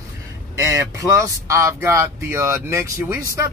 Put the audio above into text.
And plus, I've got the next year. We stepped.